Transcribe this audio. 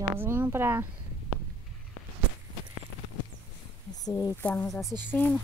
Pra você tá nos assistindo.